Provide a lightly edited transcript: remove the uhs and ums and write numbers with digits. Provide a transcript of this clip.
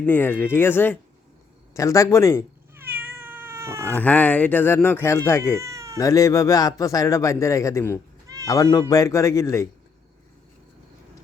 নিয়ে আসবি, ঠিক আছে? খেয়াল থাকবো নি? হ্যাঁ, এটা যেন খেয়াল থাকে, নাহলে এইভাবে হাত পা সাইডটা বাঁধতে রেখে দিমু, আবার নখ বাইর করে কিনলেই।